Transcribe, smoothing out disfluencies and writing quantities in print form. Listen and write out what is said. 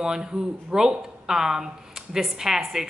One who wrote this passage.